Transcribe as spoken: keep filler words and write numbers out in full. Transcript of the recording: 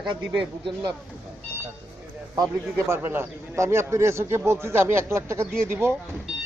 টাকা দিবে বুঝেন না, পাবলিক দিতে পারবে না। তা আমি আপনার এসওকে বলছি যে আমি এক লাখ টাকা দিয়ে দিব।